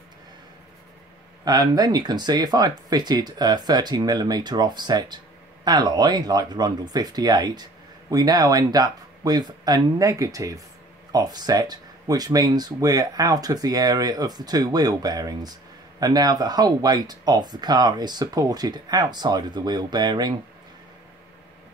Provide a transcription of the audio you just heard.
And then you can see if I fitted a 13mm offset alloy like the Rundall 58, we now end up with a negative offset, which means we're out of the area of the two wheel bearings. And now the whole weight of the car is supported outside of the wheel bearing.